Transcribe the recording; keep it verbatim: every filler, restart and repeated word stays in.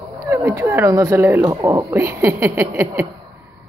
Le mechugaron, no se le ve los ojos, pues.